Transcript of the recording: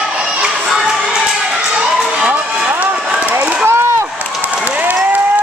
There you go. Yeah.